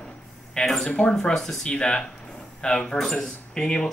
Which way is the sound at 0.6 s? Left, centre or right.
Centre.